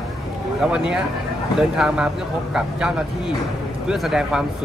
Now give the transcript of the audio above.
แล้ววันนี้เดินทางมาเพื่อพบกับเจ้าหน้าที่เพื่อแสดงความสุ